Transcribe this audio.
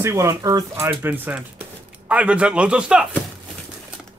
See what on earth I've been sent. I've been sent loads of stuff.